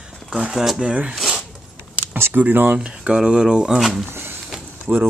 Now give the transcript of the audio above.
Got that there. I screwed it on. Got a little.